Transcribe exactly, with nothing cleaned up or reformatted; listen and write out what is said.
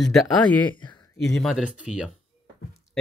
الدقائق اللي ما درست فيها.